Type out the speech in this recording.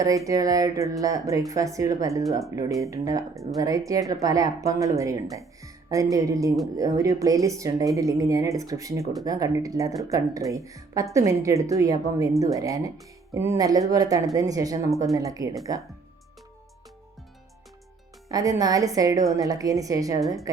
വെറൈറ്റികളായിട്ടുള്ള ബ്രേക്ക്ഫാസ്റ്റുകൾ പലതും അപ്ലോഡ് ചെയ്തിട്ടുണ്ട്. വെറൈറ്റി ആയിട്ടുള്ള പല അപ്പങ്ങൾ വരെയുണ്ട്. അതിന്റെ ഒരു ലിങ്ക്, ഒരു പ്ലേലിസ്റ്റ് ഉണ്ട്. അതിന്റെ ലിങ്ക് ഞാൻ ഡിസ്ക്രിപ്ഷനിൽ കൊടുക്കാം. കണ്ടിട്ടില്ലാത്തവർ കണ്ടിട്ട് ചെയ്യും. 10 മിനിറ്റ് എടുത്തു ഈ അപ്പം വെന്ത് വരാൻ. ഇനി നല്ലതുപോലെ തണുത്തതിന് ശേഷം നമുക്കൊന്ന് ഇളക്കിയെടുക്കാം. ആദ്യം 4 സൈഡും ഒന്ന് ഇളക്കിയതിന് ശേഷം അത്